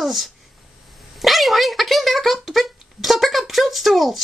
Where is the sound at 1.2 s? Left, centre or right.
Centre.